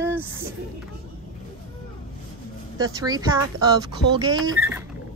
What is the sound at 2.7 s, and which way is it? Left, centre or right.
A woman's voice, centre.